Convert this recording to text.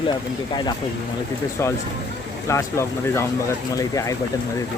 आपण ते काय दाखवायचं तुम्हाला, तिथे स्टॉल्स लास्ट ब्लॉगमध्ये जाऊन बघा, तुम्हाला इथे आय बटनमध्ये.